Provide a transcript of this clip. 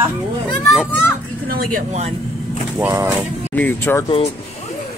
Nope. You can only get one. Wow. You need charcoal?